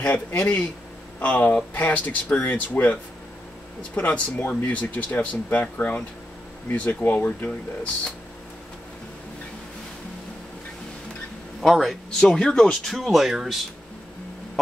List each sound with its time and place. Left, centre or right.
0.0 s speech: left
11.6 s speech: centre
12.9 s speech: centre